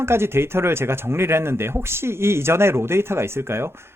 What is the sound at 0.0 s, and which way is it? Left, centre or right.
Speech, right.